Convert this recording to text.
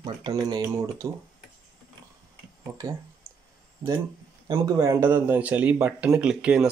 Button name കൊടുത്തു. Okay, then നമുക്ക് വേണ്ടത് എന്താണെന്ന് വെച്ചാൽ ഈ ബട്ടൺ ക്ലിക്ക് ചെയ്യുന്ന